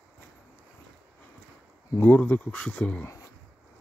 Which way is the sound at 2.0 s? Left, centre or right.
Left.